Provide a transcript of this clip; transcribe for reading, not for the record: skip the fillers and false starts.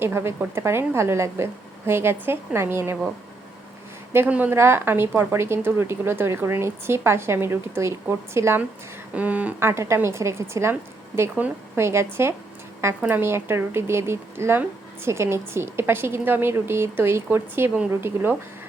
এভাবে করতে পারেন, ভালো লাগবে। হয়ে গেছে, নামিয়ে নেব। দেখুন বন্ধুরা, আমি পরপরই কিন্তু রুটিগুলো তৈরি করে নিচ্ছি। পাশে আমি রুটি তৈরি করছিলাম, আটাটা মেখে রেখেছিলাম। দেখুন হয়ে গেছে। এখন আমি একটা রুটি দিয়ে দিলাম, ছেঁকে নিচ্ছি। এপাশে কিন্তু আমি রুটি তৈরি করছি এবং রুটিগুলো